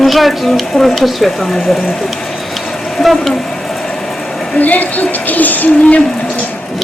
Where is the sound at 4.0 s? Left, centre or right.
Centre.